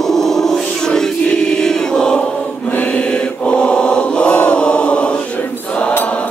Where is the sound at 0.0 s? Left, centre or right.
Centre.